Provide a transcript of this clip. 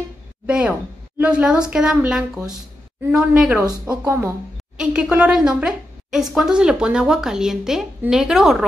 Veo. Los lados quedan blancos, no negros, ¿o cómo? ¿En qué color el nombre? ¿Es cuando se le pone agua caliente? ¿Negro o rojo?